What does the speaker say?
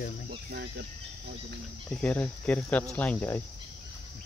គេរើសក្របស្លែងទៅអី។